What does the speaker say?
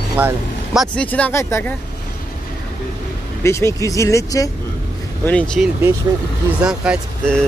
Mayli. Matiz nechidan qaytdi aka? 5200 yil nechi? 10-yil 5200 dan qaytibdi.